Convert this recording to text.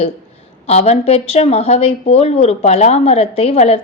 அவன் பெற்ற மகவைப் போல் ஒரு பலாமரத்தை வளர்த்து.